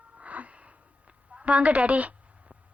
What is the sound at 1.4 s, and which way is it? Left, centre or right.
Speech, right.